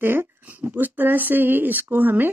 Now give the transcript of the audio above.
हैं उस तरह से ही इसको हमें।